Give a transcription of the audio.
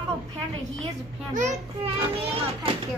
Panda, he is a panda. Look, Granny.